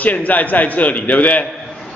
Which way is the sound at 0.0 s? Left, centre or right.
Left.